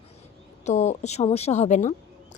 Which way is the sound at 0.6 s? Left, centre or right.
Left.